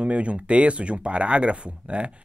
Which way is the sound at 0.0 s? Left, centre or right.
Right.